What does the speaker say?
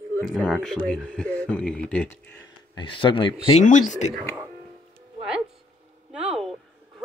No, actually, he did. I sucked my penguin's dick. What? No.